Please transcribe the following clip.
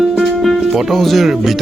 পটাহাউসের।